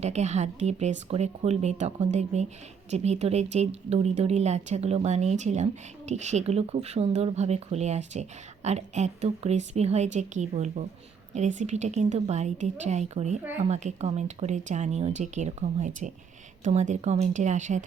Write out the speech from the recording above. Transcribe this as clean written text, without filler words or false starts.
এটাকে হাত দিয়ে প্রেস করে খুলবে, তখন দেখবে যে ভেতরের যে দড়ি দড়ি লাচ্ছাগুলো বানিয়েছিলাম ঠিক সেগুলো খুব সুন্দরভাবে খুলে আসছে, আর এত ক্রিস্পি হয় যে কী বলবো। রেসিপিটা কিন্তু বাড়িতে ট্রাই করে আমাকে কমেন্ট করে জানিও যে কীরকম হয়েছে। তোমাদের কমেন্টের আশায়।